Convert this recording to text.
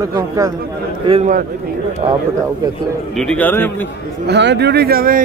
आप बताओ कैसे? ड्यूटी कर रहे हैं अपनी? हाँ, ड्यूटी कर रहे हैं।